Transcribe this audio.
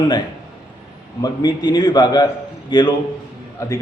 आहे. मग मी तिन्ही विभागात गेलो.